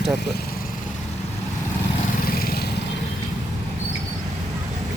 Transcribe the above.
Stop.